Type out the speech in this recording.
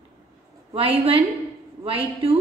Y1, Y2.